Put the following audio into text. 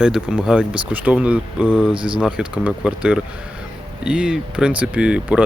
Допомагають безкоштовно зі знахідками квартир. І, в принципі, пора.